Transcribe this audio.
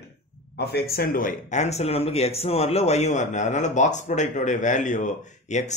Of x and y. ஆன்சர்ல நம்மளுக்கு எக்ஸும் வரல, ஒய்யும் வரல. அதனால பாக்ஸ் ப்ராடக்டோட வேல்யூ எக்ஸ்.